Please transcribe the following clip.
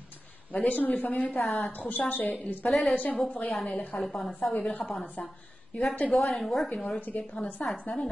אבל יש לנו לפעמים את התחושה שלהתפלל אל השם והוא כבר יענה לך לפרנסה, הוא יביא לך פרנסה. You have to go out and work in order to get פרנסה. It's not enough.